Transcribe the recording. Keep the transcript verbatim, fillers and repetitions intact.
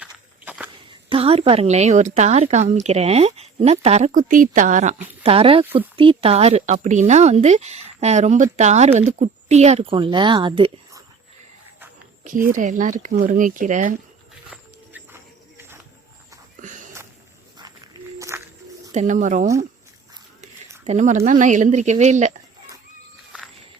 தார் பாருங்களேன், ஒரு தார் காமிக்கிறேன். என்ன தரக்குத்தி தாராம். தர குத்தி தார் அப்படின்னா வந்து அஹ், ரொம்ப தார் வந்து குட்டியாக இருக்கும்ல அது. கீரை எல்லாம் இருக்குது, முருங்கைக்கீரை, தென்னை மரம். தென்னை மரம் தான் நான் எழுந்திருக்கவே இல்லை.